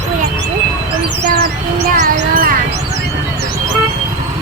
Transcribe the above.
ഉത്സവത്തിന്റെ ആളുകളാണ്.